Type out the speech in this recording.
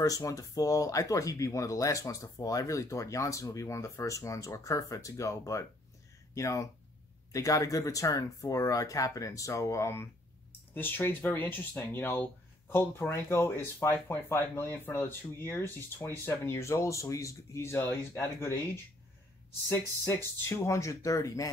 First one to fall. I thought he'd be one of the last ones to fall. I really thought Johnsson would be one of the first ones, or Kerfoot to go, but, you know, they got a good return for Kapanen. So this trade's very interesting. You know, Colton Parayko is $5.5 million for another 2 years. He's 27 years old, so he's at a good age. 6'6", 230. Man,